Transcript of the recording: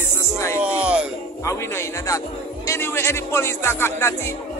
Society. And we not in that. Anyway, any police that got that.